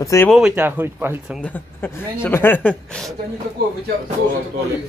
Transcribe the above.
Це його витягують пальцем, да? Не-не-не, это не такой вытяг, тоже такой.